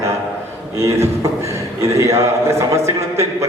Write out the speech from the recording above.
ಇದು ಅಂದ್ರೆ ಸಮಸ್ಯೆಗಳಂತೂ.